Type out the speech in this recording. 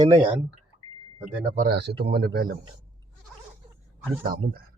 Na yan, kadena parehas, itong manibela mo. Gitna mo na.